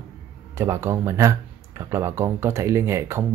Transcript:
cho bà con mình ha. Hoặc là bà con có thể liên hệ.